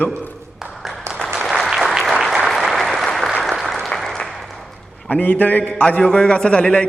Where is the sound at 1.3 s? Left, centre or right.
Centre.